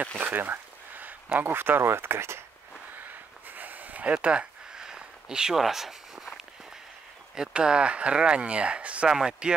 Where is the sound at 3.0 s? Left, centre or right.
Right; by 6.4 s centre.